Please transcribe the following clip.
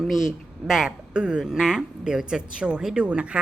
มีแบบอื่นนะ เดี๋ยวจะโชว์ให้ดูนะคะ